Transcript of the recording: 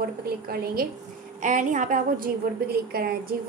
पे क्लिक कर लेंगे एंड यहाँ पे आपको जीबोर्ड पे क्लिक करना है।